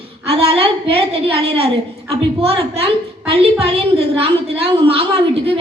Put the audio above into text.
அதால வேலை தேடி அலையிறாரு. அப்படி போறப்ப பள்ளிப்பாளையங்கிற கிராமத்துல அவங்க மாமா வீட்டுக்கு.